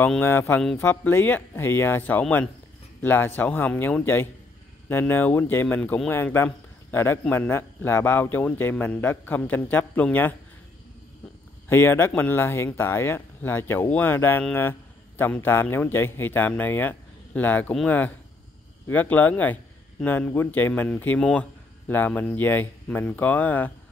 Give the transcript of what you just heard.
Còn phần pháp lý á, thì sổ mình là sổ hồng nha quý anh chị, nên quý anh chị mình cũng an tâm là đất mình á, là bao cho quý anh chị mình đất không tranh chấp luôn nha. Thì đất mình là hiện tại á, là chủ đang trồng tràm nha quý anh chị. Thì tràm này á, là cũng rất lớn rồi, nên quý anh chị mình khi mua là mình về mình có.